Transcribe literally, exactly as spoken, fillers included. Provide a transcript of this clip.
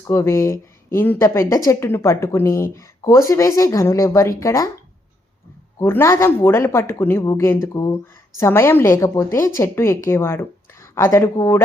కోవే, ఇంత పెద్ద చెట్టును పట్టుకుని కోసివేసే ఘనులెవ్వరు ఇక్కడ? గుర్నాథం ఊడలు పట్టుకుని ఊగేందుకు సమయం లేకపోతే చెట్టు ఎక్కేవాడు. అతడు కూడా.